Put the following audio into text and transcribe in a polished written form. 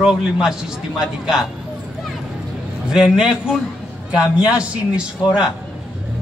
Πρόβλημα συστηματικά. Δεν έχουν καμιά συνεισφορά.